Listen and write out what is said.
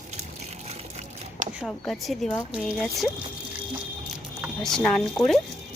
সব গাছে দেওয়া হয়ে গেছে। এবার স্নান করে।